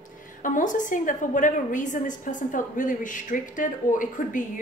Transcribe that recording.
I'm also seeing that for whatever reason, this person felt really restricted, or it could be you.